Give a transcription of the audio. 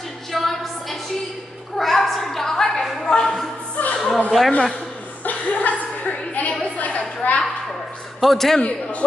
She jumps and she grabs her dog and runs. I don't blame her. That's crazy. And it was like a draft horse. Oh, Tim. Huge.